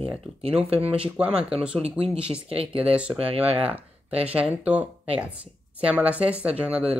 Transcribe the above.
A tutti. Non fermiamoci qua, mancano soli 15 iscritti adesso per arrivare a 300. Ragazzi, siamo alla sesta giornata della